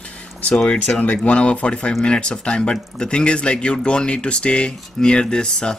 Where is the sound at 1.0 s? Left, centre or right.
Left.